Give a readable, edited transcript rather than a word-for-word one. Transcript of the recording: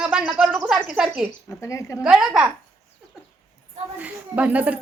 भांडणं करू नको सारखी सारखी. आता काय करा? कळलं का? भांडणं तर.